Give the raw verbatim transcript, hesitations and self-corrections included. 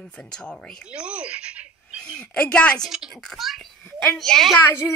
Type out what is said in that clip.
Inventory. No. Uh, guys, and Yeah? guys,